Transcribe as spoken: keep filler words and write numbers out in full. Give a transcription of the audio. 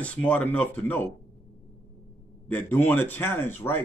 Smart enough to know that doing a challenge right.